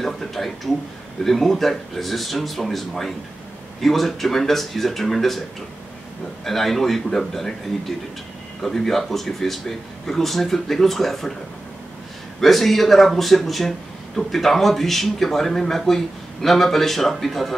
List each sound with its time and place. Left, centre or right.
0.0 s a sound: centre
1.2 s speech: centre
6.4 s speech: centre
8.6 s speech: centre
12.4 s speech: centre